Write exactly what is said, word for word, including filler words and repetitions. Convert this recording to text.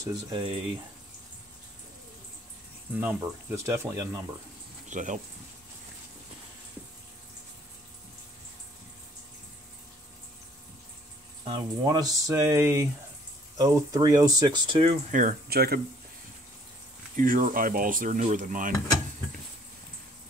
This is a number. It's definitely a number. Does that help? I want to say oh three oh six two. Here, Jacob, use your eyeballs. They're newer than mine.